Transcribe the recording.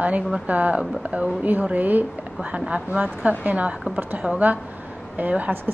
Aniga markaa uu ii horeeyay waxaan caafimaadka inaan wax ka barto xoogaa waxaas.